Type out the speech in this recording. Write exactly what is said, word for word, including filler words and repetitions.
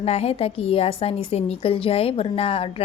है ताकि ये आसानी से निकल जाए, वरना।